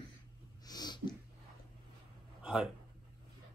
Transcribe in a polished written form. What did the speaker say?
はい。